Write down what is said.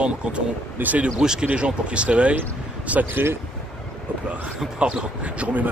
Quand on essaye de brusquer les gens pour qu'ils se réveillent, ça crée... Hop là, pardon, je remets ma